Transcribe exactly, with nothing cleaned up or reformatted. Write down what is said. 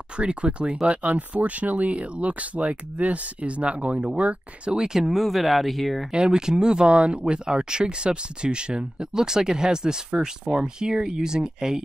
pretty quickly, but unfortunately it looks like this is not going to work. So we can move it out of here and we can move on with our trig substitution. It looks like it has this first form here using a.